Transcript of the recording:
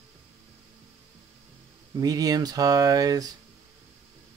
Mediums, highs.